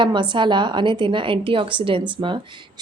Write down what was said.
મસાલા અને તેના એન્ટીઓક્સિડન્ટ્સમાં.